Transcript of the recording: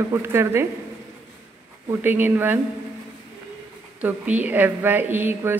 Put कर दें, putting in 1, तो P F by E equals.